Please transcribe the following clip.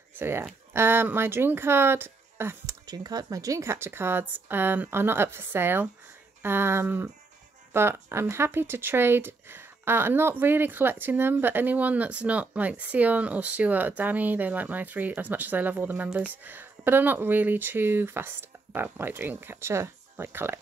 So yeah, my Dreamcatcher cards are not up for sale, but I'm happy to trade. I'm not really collecting them, but anyone that's not like Sion or Sua or Dami, they're like my three, as much as I love all the members, but I'm not really too fussed about my Dreamcatcher like